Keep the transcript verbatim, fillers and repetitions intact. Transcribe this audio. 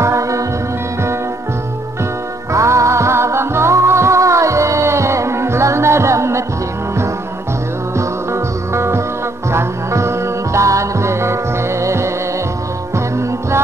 Ava moyem lal na ram thim chu kan tan ve the.